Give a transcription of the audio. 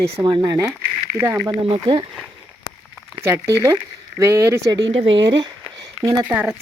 Size മണ്ണാണേ. ഇതാകുമ്പോൾ നമുക്ക് ചട്ടിയിൽ വേര്, ചെടീന്റെ വേര് ഇങ്ങനെ തറച്ച്.